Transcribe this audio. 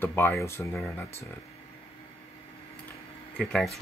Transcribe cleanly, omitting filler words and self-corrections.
The BIOS in there, and that's it. Okay, thanks.